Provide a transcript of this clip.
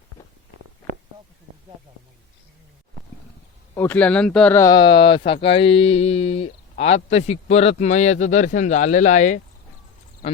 उठल्यानंतर सकाळी आज तशी परत मैयाचं दर्शन झालेलं आहे.